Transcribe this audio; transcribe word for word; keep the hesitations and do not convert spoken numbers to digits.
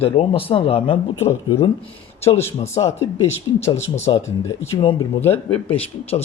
Olmasına rağmen bu traktörün çalışma saati beş bin çalışma saatinde. iki bin on bir model ve beş bin çalışma.